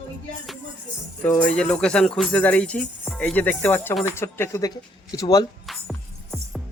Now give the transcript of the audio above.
তো এই যে লোকেশন খুঁজতে দাঁড়িয়েছি, এই যে দেখতে পাচ্ছ আমাদের ছোট্ট একটু দেখে কিছু বল।